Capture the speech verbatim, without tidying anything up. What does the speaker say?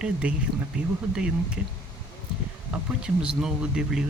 Передих на півгодинки, а потім знову дивлюсь.